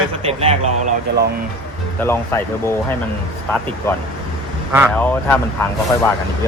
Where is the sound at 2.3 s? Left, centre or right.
Centre.